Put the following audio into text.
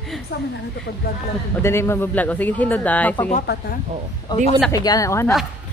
Sama na ito pag-vlog lang. O dali mo vlog. O sige, hello dai. Sige. Mapagwapa ta? Oo. Di wala kay gana o hana.